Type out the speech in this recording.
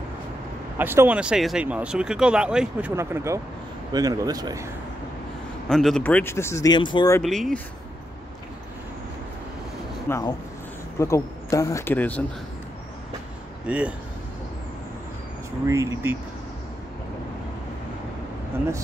I still want to say it's 8 miles, so we could go that way, which we're not going to go. We're going to go this way. Under the bridge, this is the M4, I believe. Now, look how dark it is, and yeah, it's really deep. And this